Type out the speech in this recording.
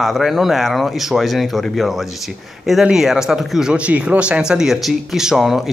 Madre non erano i suoi genitori biologici e da lì era stato chiuso il ciclo senza dirci chi sono i